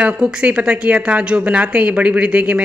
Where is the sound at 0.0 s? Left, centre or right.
Right.